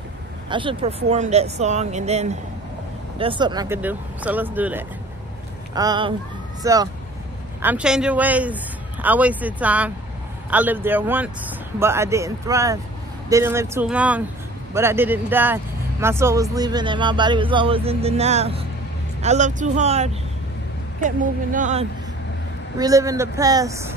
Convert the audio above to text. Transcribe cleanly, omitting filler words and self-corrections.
I should perform that song, and then that's something I could do. So let's do that. So I'm changing ways. I wasted time. I lived there once, but I didn't thrive. Didn't live too long, but I didn't die. My soul was leaving and my body was always in denial. I loved too hard. Kept moving on. Reliving the past.